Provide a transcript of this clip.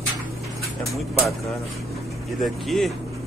É muito bacana. E daqui.